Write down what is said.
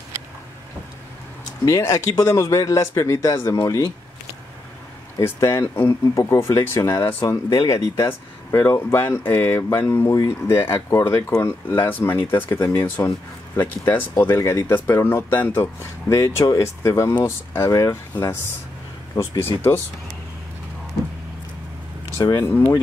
Bien, aquí podemos ver las piernitas de Molly. Están un poco flexionadas, son delgaditas, pero van muy de acorde con las manitas, que también son flaquitas o delgaditas, pero no tanto. De hecho, vamos a ver los piecitos. Se ven muy